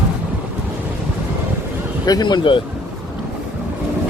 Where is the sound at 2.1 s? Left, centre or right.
Left.